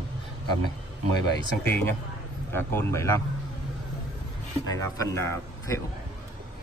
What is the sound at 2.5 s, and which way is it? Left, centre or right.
Speech, centre.